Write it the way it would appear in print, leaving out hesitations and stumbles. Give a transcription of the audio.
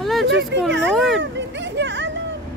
Ala, Diyos ko, Lord. Hindi niya alam.